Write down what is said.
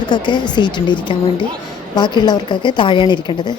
അവർക്കൊക്കെ സീറ്റുണ്ട് ഇരിക്കാൻ വേണ്ടി, ബാക്കിയുള്ളവർക്കൊക്കെ താഴെയാണ് ഇരിക്കേണ്ടത്.